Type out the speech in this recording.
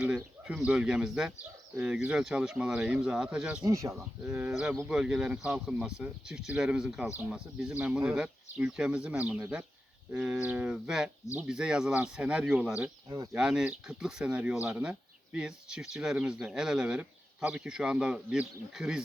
Tüm bölgemizde güzel çalışmalara imza atacağız. İnşallah. Ve bu bölgelerin kalkınması, çiftçilerimizin kalkınması bizi memnun eder, ülkemizi memnun eder. Ve bu bize yazılan senaryoları, yani kıtlık senaryolarını biz çiftçilerimizle el ele verip, tabii ki şu anda bir kriz.